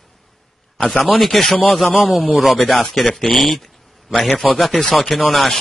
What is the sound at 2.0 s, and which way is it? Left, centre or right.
A man's voice, centre.